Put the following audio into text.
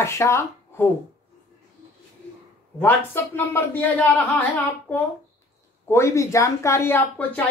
आशा हो। WhatsApp number दिया जा रहा है आपको, कोई भी जानकारी आपको चाहिए।